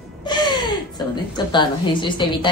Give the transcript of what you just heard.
そうね、ちょっと編集してみたい。